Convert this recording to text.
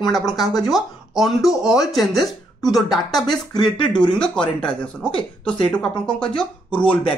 Command ଆପଣ କାହାକୁ କୁହାଯିବ? Undo all changes to the database created during the current transaction, okay? ତ ସେଇଟାକୁ ଆପଣ କ'ଣ କୁହାଯିବ? Roll back.